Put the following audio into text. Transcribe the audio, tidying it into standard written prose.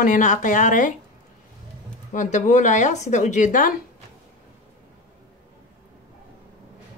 Akhyaare, waan daboolayaa sida ujeedaan.